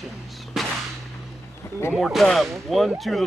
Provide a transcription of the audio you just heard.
One more time. One to the